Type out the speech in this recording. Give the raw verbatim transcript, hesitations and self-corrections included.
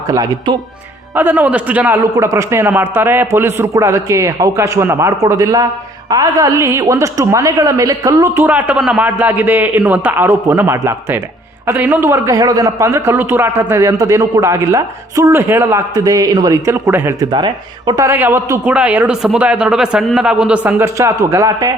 ಹಾಕಲಾಗಿತ್ತು. ಅದನ್ನು ಒಂದಷ್ಟು ಜನ ಅಲ್ಲೂ ಕೂಡ ಪ್ರಶ್ನೆಯನ್ನು ಮಾಡ್ತಾರೆ. ಪೊಲೀಸರು ಕೂಡ ಅದಕ್ಕೆ ಅವಕಾಶವನ್ನು ಮಾಡಿಕೊಡೋದಿಲ್ಲ. ಆಗ ಅಲ್ಲಿ ಒಂದಷ್ಟು ಮನೆಗಳ ಮೇಲೆ ಕಲ್ಲು ತೂರಾಟವನ್ನು ಮಾಡಲಾಗಿದೆ ಎನ್ನುವಂಥ ಆರೋಪವನ್ನು ಮಾಡಲಾಗ್ತಾ ಇದೆ. ಆದರೆ ಇನ್ನೊಂದು ವರ್ಗ ಹೇಳೋದೇನಪ್ಪ ಅಂದ್ರೆ, ಕಲ್ಲು ತೂರಾಟ ಅಂಥದ್ದೇನೂ ಕೂಡ ಆಗಿಲ್ಲ, ಸುಳ್ಳು ಹೇಳಲಾಗ್ತಿದೆ ಎನ್ನುವ ರೀತಿಯಲ್ಲೂ ಕೂಡ ಹೇಳ್ತಿದ್ದಾರೆ. ಒಟ್ಟಾರೆಯಾಗಿ ಅವತ್ತು ಕೂಡ ಎರಡು ಸಮುದಾಯದ ನಡುವೆ ಸಣ್ಣದಾಗಿ ಒಂದು ಸಂಘರ್ಷ ಅಥವಾ ಗಲಾಟೆ.